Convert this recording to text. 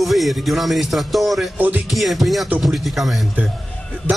Doveri di un amministratore o di chi è impegnato politicamente.